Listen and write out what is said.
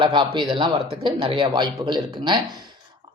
வளகாப்பு இதெல்லாம் வரத்துக்கு நிறைய வாய்ப்புகள் இருக்குங்க.